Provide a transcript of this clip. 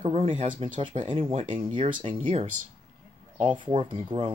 Macaroni hasn't been touched by anyone in years and years. All four of them groaned.